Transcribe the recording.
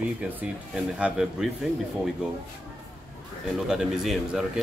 You can sit and have a briefing before we go and look at the museum. Is that okay?